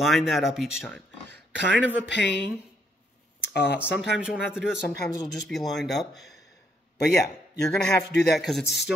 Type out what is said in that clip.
Line that up each time. Kind of a pain. Sometimes you won't have to do it. Sometimes it'll just be lined up. But yeah, you're going to have to do that because it's still